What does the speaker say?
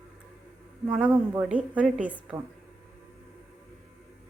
മുളകും പൊടി 1 ടീസ്പൂൺ.